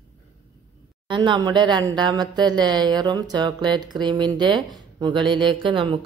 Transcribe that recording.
നമ്മുടെ രണ്ടാമത്തെ ലെയറും ചോക്ലേറ്റ് ക്രീമിന്റെ മുകളിലേക്ക് നമുക്ക്